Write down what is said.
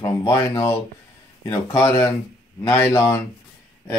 From vinyl, cotton, nylon.